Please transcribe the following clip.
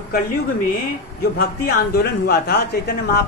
कलयुग में जो भक्ति आंदोलन हुआ था, चैतन्य।